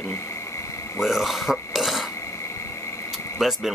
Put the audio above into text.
Well, that's been.